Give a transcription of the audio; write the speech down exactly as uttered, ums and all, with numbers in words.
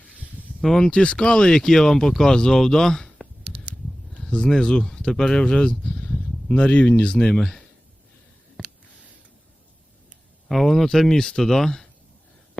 Ну, вон ті скали, які я вам показував, да? Знизу. Тепер я вже на рівні з ними. А воно те місто, да?